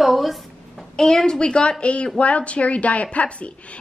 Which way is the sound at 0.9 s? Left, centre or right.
Centre.